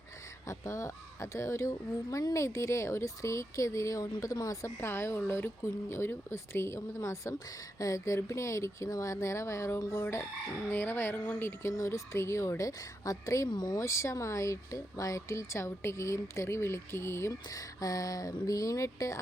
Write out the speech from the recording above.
അപ്പോൾ അത് ഒരു വുമണിനെതിരെ, ഒരു സ്ത്രീക്കെതിരെ 9 മാസം പ്രായമുള്ള ഒരു സ്ത്രീ, 9 മാസം ഗർഭിണിയായിരിക്കുന്ന, നിറവയറും കൊണ്ടിരിക്കുന്ന ഒരു സ്ത്രീയോട് അത്രയും മോശമായിട്ട് വയറ്റിൽ ചവിട്ടുകയും തെറി വിളിക്കുകയും വീണിട്ട്.